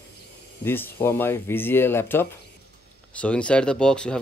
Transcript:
This for my VGA laptop. So inside the box you have